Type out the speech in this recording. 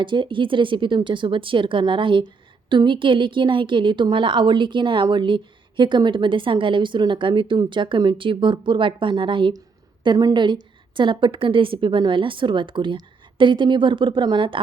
हीच रेसिपी तुमच्यासोबत शेअर करणार आहे. तुम्ही केली की नाही केली, तुम्हाला आवडली की नाही आवडली हे कमेंटमध्ये सांगायला विसरू नका. मी तुमच्या कमेंटची भरपूर वाट पाहणार आहे. तर मंडळी, चला पटकन रेसिपी बनवायला सुरुवात करूया. तर इथे मी भरपूर प्रमाणात